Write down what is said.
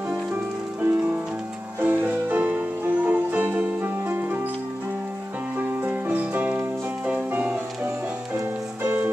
(no speech)